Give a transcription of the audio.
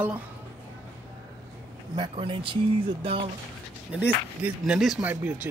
Macaroni and cheese, $1. Now this might be a